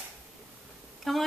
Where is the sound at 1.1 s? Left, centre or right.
Centre.